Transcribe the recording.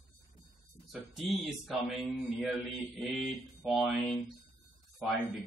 So T is coming nearly 8.5 degrees.